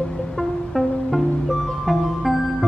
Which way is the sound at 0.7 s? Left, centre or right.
Centre.